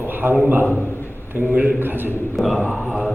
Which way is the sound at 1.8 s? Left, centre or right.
Right.